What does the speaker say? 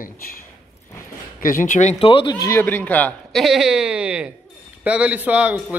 Gente, que a gente vem todo dia brincar. Ê! Pega ali sua água que